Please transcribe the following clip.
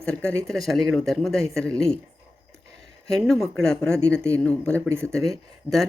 ಸರ್ಕಾರೇತರ ಶಾಲೆಗಳು ಧರ್ಮದ ಹೆಸರಲ್ಲಿ ಹೆಣ್ಣು ಮಕ್ಕಳ ಪರಾಧೀನತೆಯನ್ನು ಬಲಪಡಿಸುತ್ತವೆ.